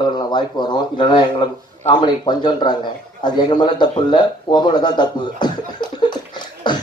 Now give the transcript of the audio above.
வாய்ப்பு வரும். இல்லைன்னா எங்களை காமெடிக்கு பஞ்சம்ன்றாங்க. அது எங்கள் மேலே தப்பு இல்லை, உன் மேலே தான் தப்பு.